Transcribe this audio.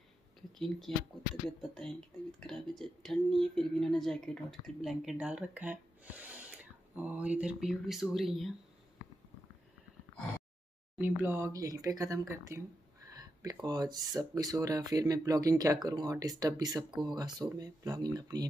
क्योंकि इनकी आपको तबीयत पता है, इनकी तबीयत ख़राब है। ठंड नहीं है फिर भी इन्होंने जैकेट और ब्लैंकेट डाल रखा है। और इधर पीहू भी सो रही हैं। अपनी ब्लॉग यहीं पे ख़त्म करती हूँ, because सब कोई सो रहा है, फिर मैं ब्लॉगिंग क्या करूँ और डिस्टर्ब भी सबको होगा। सो मैं ब्लॉगिंग अपनी।